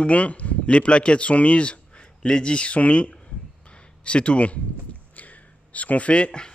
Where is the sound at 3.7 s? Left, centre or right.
Left.